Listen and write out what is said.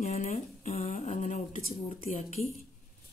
ഞാൻ അങ്ങനെ ഒട്ടിച്ച് പൂർത്തിയാക്കി.